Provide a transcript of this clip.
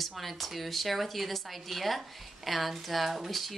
Just wanted to share with you this idea and wish you